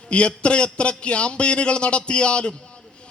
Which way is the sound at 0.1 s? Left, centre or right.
Left.